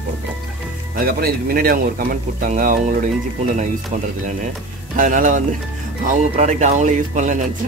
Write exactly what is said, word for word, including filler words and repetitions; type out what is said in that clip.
போட போகிறோம். அதுக்கப்புறம் இதுக்கு முன்னாடி அவங்க ஒரு கமெண்ட் கொடுத்தாங்க, அவங்களோட இஞ்சி பூண்டு நான் யூஸ் பண்ணுறது இல்லைன்னு. அதனால் வந்து அவங்க ப்ராடக்ட் அவங்களே யூஸ் பண்ணலன்னு நினச்சி.